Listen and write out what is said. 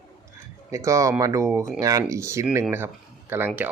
นี่ก็มาดูงานอีกชิ้นหนึ่งนะครับกำลังจะ